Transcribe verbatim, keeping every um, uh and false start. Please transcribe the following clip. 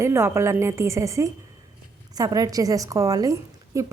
లోపలన్నీ తీసేసి సపరేట్ చేసేసుకోవాలి. ఇప్పుడు.